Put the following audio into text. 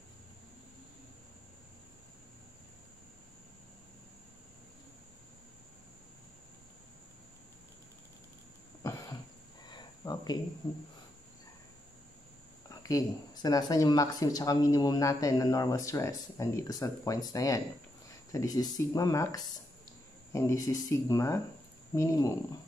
Okay. Okay. So, nasan yung maximum tsaka minimum natin na normal stress? Nandito sa points na yan. So, this is sigma max and this is sigma minimum.